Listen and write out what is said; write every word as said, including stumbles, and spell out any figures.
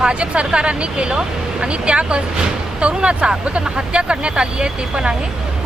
भाजप सरकारांनी केलं आणि त्या क- तरुणाचा बोलतो ना हत्या करण्यात आली आहे, ते पण आहे.